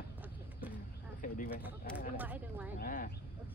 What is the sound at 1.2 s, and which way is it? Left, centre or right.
Speech, left.